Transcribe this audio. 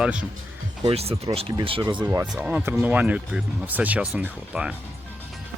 Хочеться трошки більше розвиватися, але на тренування, відповідно, на все часу не вистачає.